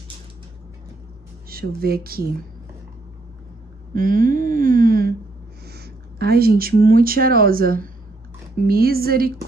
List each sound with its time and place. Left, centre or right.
1.5 s speech: right
3.9 s speech: right